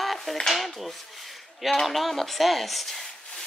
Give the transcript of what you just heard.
For the candles. Y'all don't know I'm obsessed.